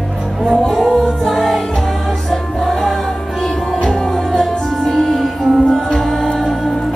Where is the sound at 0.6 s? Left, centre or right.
Centre.